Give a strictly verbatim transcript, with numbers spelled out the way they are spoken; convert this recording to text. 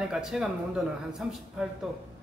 그러니까 체감 온도는 한 삼십팔 도.